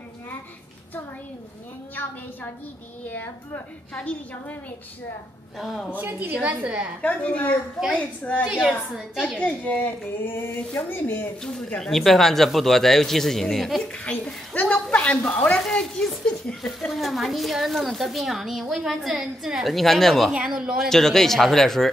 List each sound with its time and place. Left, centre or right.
4.0 s a woman's voice: left
5.6 s a woman's voice: centre
5.9 s a woman's voice: right
7.0 s a woman's voice: left
8.6 s a woman's voice: centre
9.4 s a woman's voice: left
10.2 s speech: left
11.4 s a woman's voice: centre
13.8 s a woman's voice: centre
15.8 s speech: centre
16.9 s a woman's voice: centre
20.3 s a woman's voice: centre
20.7 s a woman's voice: centre